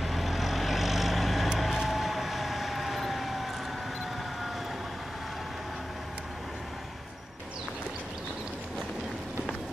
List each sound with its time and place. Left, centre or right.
0.0 s vehicle: centre